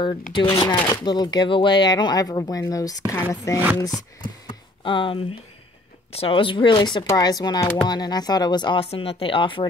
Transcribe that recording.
Doing that little giveaway. I don't ever win those kind of things. So I was really surprised when I won, and I thought it was awesome that they offered.